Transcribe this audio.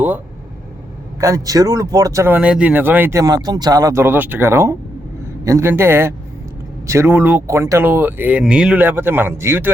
కానీ చెరువులు పూడ్చడం అనేది నిజమైతే మాత్రం చాలా దురదృష్టకరం. ఎందుకంటే చెరువులు, కుంటలు, నీళ్లు లేకపోతే మన జీవితం.